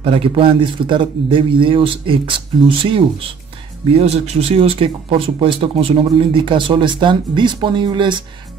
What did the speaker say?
Para que puedan disfrutar de videos exclusivos. Videos exclusivos que, por supuesto, como su nombre lo indica, solo están disponibles.